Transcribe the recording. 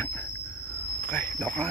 Đây, đọt nó.